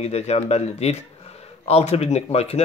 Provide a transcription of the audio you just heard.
Gideceğim belli değil. 6000'lik makine.